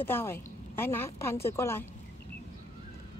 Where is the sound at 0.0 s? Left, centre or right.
Centre.